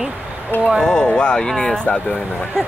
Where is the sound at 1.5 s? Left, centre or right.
Centre.